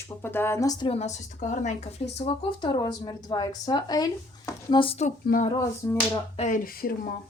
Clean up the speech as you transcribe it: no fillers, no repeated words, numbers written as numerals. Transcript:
Попадає на столі у нас ось така гарненька флісова кофта, розмір 2XL. Наступна розмір L, фірма.